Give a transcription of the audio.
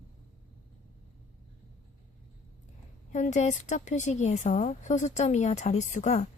현재 숫자 표시기에서 소수점 이하 자릿수가